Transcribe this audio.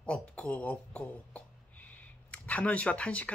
없고 없고 없고. 탄원시와 탄식.